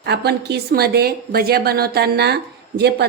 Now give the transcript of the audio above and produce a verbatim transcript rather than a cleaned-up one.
आपण किसमध्ये भज्या बनवताना जे.